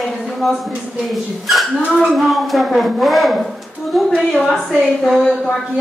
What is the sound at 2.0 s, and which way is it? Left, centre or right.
A woman's voice, centre.